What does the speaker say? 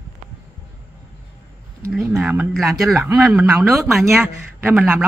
Lấy màu mình làm cho lỏng lên, mình màu nước mà nha, để mình làm.